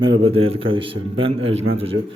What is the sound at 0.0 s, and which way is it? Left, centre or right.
A man's voice, right.